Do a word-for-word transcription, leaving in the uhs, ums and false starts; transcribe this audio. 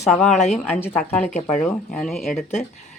സവാളയും അഞ്ച് തക്കാളിക്കപ്പഴവും ഞാൻ എടുത്ത്.